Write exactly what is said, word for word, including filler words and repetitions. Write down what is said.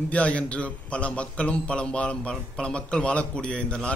India என்று பல மக்களும் பல பல மக்கள் வாழக்கூடிய இந்த நாட்டில்.